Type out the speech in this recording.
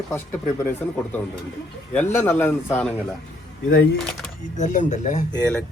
First preparation കൊടുത്തോണ്ടുണ്ട്. എല്ലാം നല്ല സാധനങ്ങളാണ്. ഇതെല്ലാം ഉണ്ടല്ലേ.